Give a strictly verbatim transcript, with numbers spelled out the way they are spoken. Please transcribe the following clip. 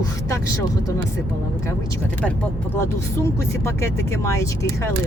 Ух, так що ото насипала рукавичку. Тепер по- покладу в сумку ці пакетики, маєчки, і хай.